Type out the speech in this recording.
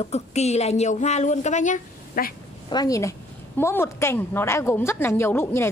Cực kỳ là nhiều hoa luôn các bác nhá. Đây, các bác nhìn này, mỗi một cành nó đã gốm rất là nhiều nụ như này.